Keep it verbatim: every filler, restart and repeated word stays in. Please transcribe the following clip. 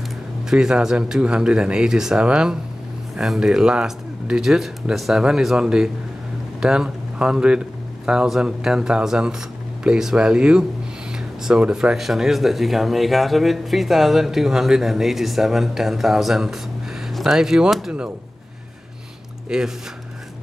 three thousand two hundred eighty-seven, and the last digit, the seven, is on the ten, hundred, thousand, ten thousandth place value. So the fraction is that you can make out of it three thousand two hundred eighty-seven ten thousandth. Now if you want to know if